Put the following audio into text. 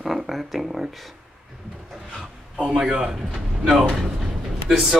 Oh, that thing works. Oh my god. No. This is so